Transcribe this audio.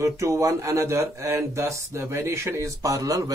to one another, and thus the venation is parallel.